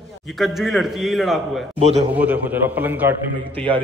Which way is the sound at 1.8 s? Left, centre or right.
Right.